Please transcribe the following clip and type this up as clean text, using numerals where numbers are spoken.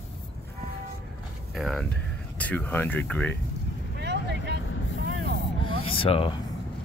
And 200 grit. So.